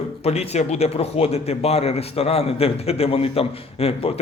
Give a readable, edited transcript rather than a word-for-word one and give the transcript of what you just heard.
Поліція буде проходити бари, ресторани, де вони там.